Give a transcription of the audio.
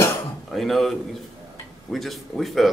You know, we fell.